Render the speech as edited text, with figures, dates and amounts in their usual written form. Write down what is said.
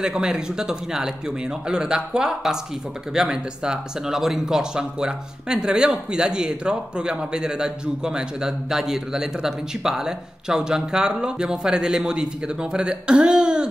Com'è il risultato finale più o meno. Allora da qua fa schifo perché ovviamente stanno lavori in corso ancora. Mentre vediamo qui da dietro, proviamo a vedere da giù com'è, cioè da dietro, dall'entrata principale. Ciao Giancarlo. Dobbiamo fare delle modifiche, dobbiamo fare.